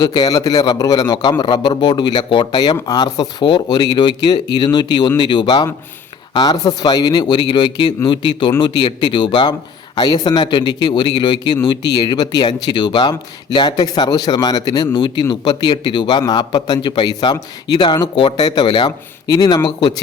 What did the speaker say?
കേരളത്തിലെ റബ്ബർ വില നോക്കാം. റബ്ബർ ബോർഡ് വില കോട്ടയം RSS 4 ഒരു കിലോയ്ക്ക് 201 രൂപ. RSS 5-ന് ഒരു കിലോയ്ക്ക് 198 രൂപ. ISNR 20-ക്ക് ഒരു കിലോയ്ക്ക് 175 രൂപ. ലാറ്റക്സ് 60 ശതമാനത്തിന് 138 രൂപ 45 പൈസ. ഇതാണ് കോട്ടയത്തെ വില. ഇനി നമുക്ക് കൊച്ചി.